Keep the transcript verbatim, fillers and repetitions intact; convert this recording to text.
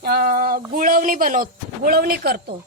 गुळवणी बनवतो, गुळवणी करतो.